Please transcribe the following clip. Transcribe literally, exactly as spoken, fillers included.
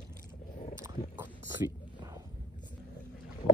はい、こっつり。